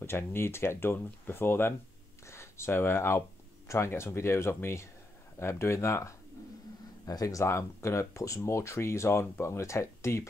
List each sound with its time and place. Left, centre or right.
0.0 s speech: left
7.1 s speech: left
7.4 s speech: left